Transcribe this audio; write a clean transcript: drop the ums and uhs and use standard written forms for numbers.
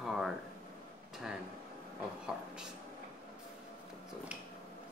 Card 10 of hearts. So.